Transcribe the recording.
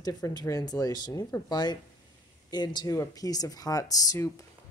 Different translation. You ever bite into a piece of hot soup?